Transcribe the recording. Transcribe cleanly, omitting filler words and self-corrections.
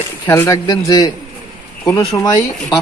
খেয়াল রাখবেন যে কোনো সময়।